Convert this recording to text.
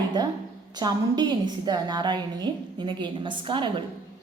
ಚಾಮುಂಡಿ ಎನಿಸಿದ ನಾರಾಯಣಿಯೇ, ನಿನಗೆ ನಮಸ್ಕಾರಗಳು.